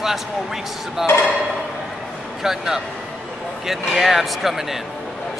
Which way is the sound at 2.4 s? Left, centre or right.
Centre.